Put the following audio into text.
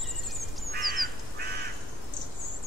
(no speech)